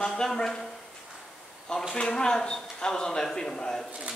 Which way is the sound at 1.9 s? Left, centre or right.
Centre.